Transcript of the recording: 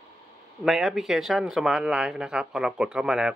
ในแอปพลิเคชัน Smart Life นะครับ พอเรากดเข้ามาแล้ว